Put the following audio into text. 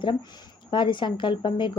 వారి సంకల్పమే.